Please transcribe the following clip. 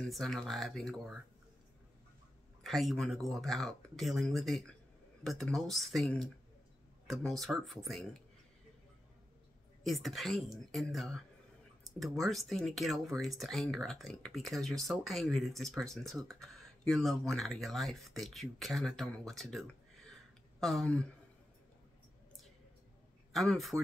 Unaliving or how you want to go about dealing with it. But the most hurtful thing is the pain. And the worst thing to get over is the anger, I think, because you're so angry that this person took your loved one out of your life that you kind of don't know what to do. I'm unfortunately